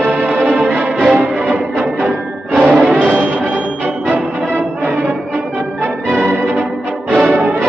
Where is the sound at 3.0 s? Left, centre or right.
Right.